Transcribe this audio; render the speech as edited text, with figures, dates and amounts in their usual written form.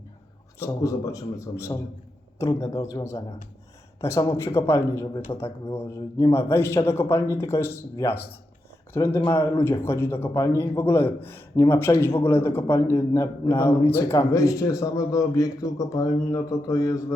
W toku zobaczymy, co będzie. Są trudne do rozwiązania. Tak samo przy kopalni, żeby to tak było, że nie ma wejścia do kopalni, tylko jest wjazd. Którędy ma ludzie wchodzić do kopalni? W ogóle nie ma przejść w ogóle do kopalni na ulicy Kampi. Wejście same do obiektu kopalni, no to jest.